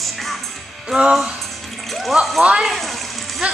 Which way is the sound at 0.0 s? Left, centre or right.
Centre.